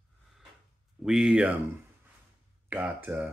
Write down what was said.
We got